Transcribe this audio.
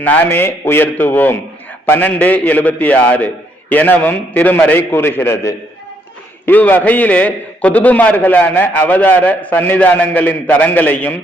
நாமே உயர்த்துவோம். 12:76 எனவும் திருமறை கூறுகிறது. இவ்வகையிலே குதுபுமார்களான அவதார சன்னிதானங்களின் தரங்களையும்